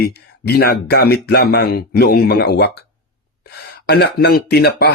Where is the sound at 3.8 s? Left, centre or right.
Left.